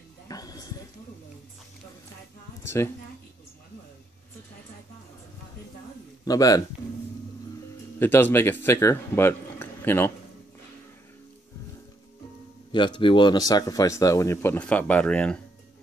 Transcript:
See? Not bad. It does make it thicker, but, you know, you have to be willing to sacrifice that when you're putting a fat battery in.